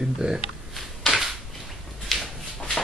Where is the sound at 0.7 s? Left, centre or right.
Centre.